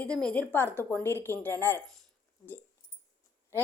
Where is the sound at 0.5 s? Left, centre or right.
Left.